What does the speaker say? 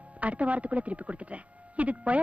அடுத்த வாரத்துக்குள்ள திருப்பி கொடுத்துட்டேன். இதுக்கு போய்.